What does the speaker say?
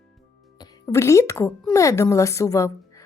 Влітку медом ласував.